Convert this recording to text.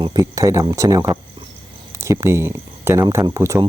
พริกไทยดำ Channel ครับ คลิปนี้จะนำท่านผู้ชม